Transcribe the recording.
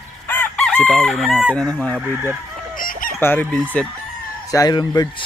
Si pauwi na natin ano mga breeder. Pare Vincent, si Iron Birds.